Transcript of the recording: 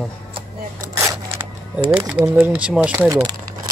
Evet, onların içi marshmallow.